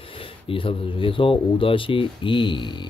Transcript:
2, 3, 4 중에서 5-2.